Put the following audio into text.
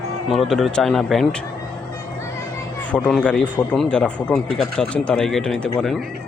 মূলত এটা China brand photon গাড়ি, ফোটন। যারা photon pick up চাচ্ছেন তারা এই গাড়িটা নিতে পারেন।